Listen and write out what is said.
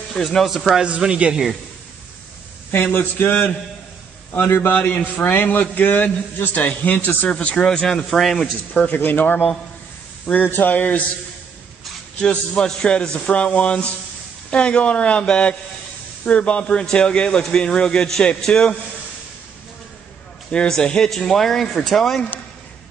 There's no surprises when you get here. Paint looks good. Underbody and frame look good. Just a hint of surface corrosion on the frame, which is perfectly normal. Rear tires, just as much tread as the front ones. And going around back, rear bumper and tailgate look to be in real good shape too. Here's a hitch and wiring for towing.